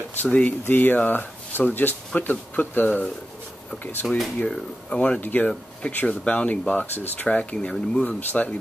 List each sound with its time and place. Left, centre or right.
0.2 s speech: left
4.4 s speech: centre
8.2 s speech: left